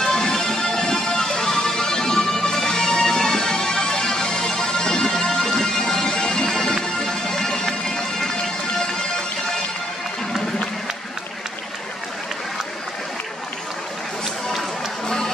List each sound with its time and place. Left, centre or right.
0.0 s music: centre
15.0 s music: centre